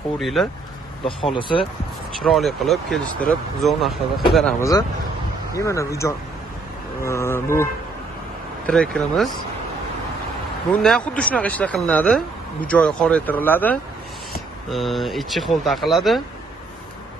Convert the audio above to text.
Qilaveringlar. Xudo xohlasa, chiroyli qilib, kelishtirib, zo'r narxlarda qilib beramiz. И mana bu trekkerimiz. Bunda ham xuddi shunaqa ishlar qilinadi. Bu joyi qoraytiriladi. Ichi чехол taqiladi.